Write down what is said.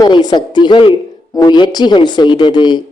சக்திகள் முயற்சிகள் செய்தது.